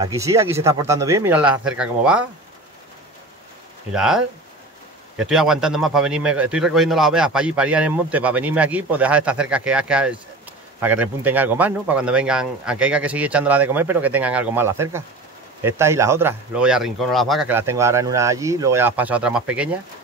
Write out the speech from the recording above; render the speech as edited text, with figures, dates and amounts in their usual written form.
Aquí sí, aquí se está portando bien. Mirad la cerca cómo va. Mirad. Que estoy aguantando más para venirme. Estoy recogiendo las ovejas para allí, para ir en el monte, para venirme aquí, pues dejar estas cercas que para que repunten algo más, ¿no? Para cuando vengan, aunque haya que seguir echándolas de comer, pero que tengan algo más las cercas. Estas y las otras. Luego ya arrincono las vacas, que las tengo ahora en una allí, luego ya las paso a otras más pequeñas.